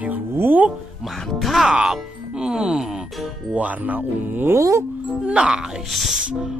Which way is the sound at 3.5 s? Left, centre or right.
Right.